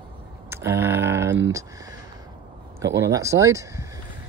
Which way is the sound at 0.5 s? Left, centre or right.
Centre.